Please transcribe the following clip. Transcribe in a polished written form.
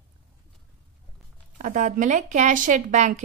ಅದಾದಮೇಲೆ cash at bank.